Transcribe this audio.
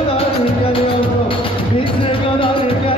Gel yavrum, bize kadar gel.